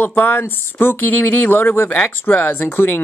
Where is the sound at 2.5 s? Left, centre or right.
Left.